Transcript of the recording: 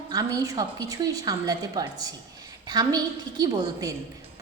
আমি সব কিছুই সামলাতে পারছি। ঠাম্মি ঠিকই বলতেন।